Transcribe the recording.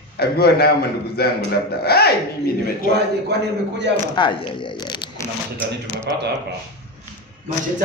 Ambiwa nao ndugu zangu labda. Ai, mimi nimechoka. Kwaje, kwani amekuja hapa? Ai, ai, ai, ai. Kuna mashetani tumepata hapa. Mashetani.